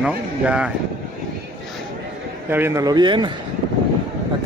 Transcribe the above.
¿No? Ya viéndolo bien.